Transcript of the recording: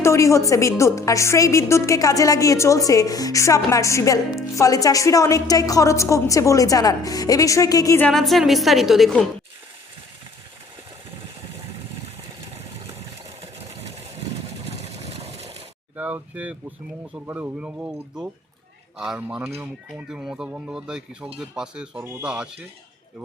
তৈরি হচ্ছে বিদ্যুৎ, আর সেই বিদ্যুৎকে কাজে লাগিয়ে চলছে সাবমার্সিবল। ফলে চাষিরা অনেকটাই খরচ কমছে বলে জানান। এ বিষয়ে কে কি জানাচ্ছেন বিস্তারিত দেখুন। এটা হচ্ছে পশ্চিমবঙ্গ সরকারের অভিনব উদ্যোগ, আর মাননীয় মুখ্যমন্ত্রী মমতা বন্দ্যোপাধ্যায় কৃষকদের পাশে সর্বদা আছে। এবং